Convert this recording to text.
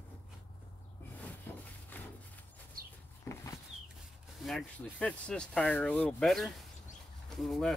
It actually fits this tire a little better, a little less.